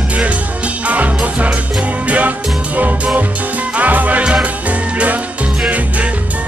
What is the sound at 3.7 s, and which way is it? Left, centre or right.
Music, right.